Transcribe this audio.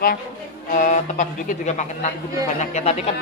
Tempat duduknya juga makin nanti banyak ya. Tadi kan.